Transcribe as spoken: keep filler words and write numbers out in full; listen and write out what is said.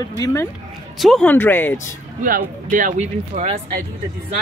Women. two hundred. We are, they are weaving for us. I do the design.